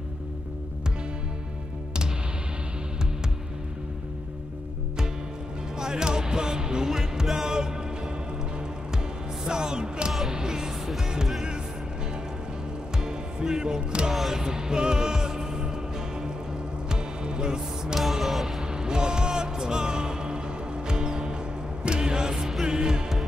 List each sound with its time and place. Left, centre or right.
5.8 s music: centre
9.5 s music: centre
13.0 s music: centre
16.9 s music: centre
17.9 s music: centre
18.6 s music: centre